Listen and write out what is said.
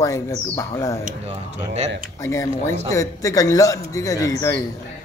Quay là cứ bảo là Rồi, chuẩn đẹp. Anh em oánh tới canh lợn chứ cái gì đây.